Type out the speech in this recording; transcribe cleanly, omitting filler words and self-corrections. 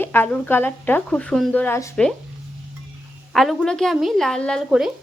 আলুর কালারটা খুব সুন্দর আসবে। আলুগুলোকে আমি লাল লাল করে